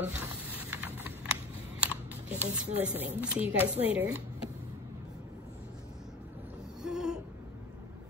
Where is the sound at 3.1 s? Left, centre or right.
Centre.